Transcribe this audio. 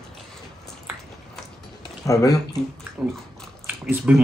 It's been.